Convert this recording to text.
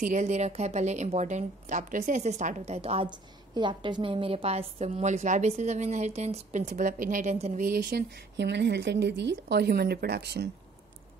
Serial दे रखा है, पहले इंपॉर्टेंट चैप्टर से ऐसे स्टार्ट होता है। तो आज के चैप्टर्स में मेरे पास molecular basis of inheritance, principle of inheritance and variation, human health and disease और ह्यूमन रिप्रोडक्शन।